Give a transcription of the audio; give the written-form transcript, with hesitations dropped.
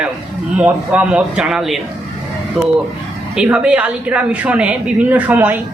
মতামত জানালেন। তো এইভাবেই আল ইকরা মিশনে বিভিন্ন সময়।